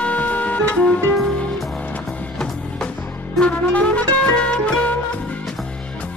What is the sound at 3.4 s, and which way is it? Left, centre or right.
Music, left.